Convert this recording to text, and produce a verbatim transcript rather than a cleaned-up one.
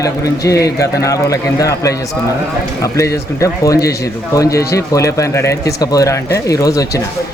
గురించి గత నాలుగు రోజుల కింద అప్లై చేసుకున్నాను. అప్లై చేసుకుంటే ఫోన్ చేసిండ్రు. ఫోన్ చేసి పోలియో పైన రెడీ అయ్యి తీసుకుపోదురా అంటే ఈ రోజు వచ్చిన.